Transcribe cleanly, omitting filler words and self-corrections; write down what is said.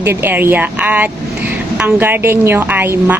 Area at ang garden nyo ay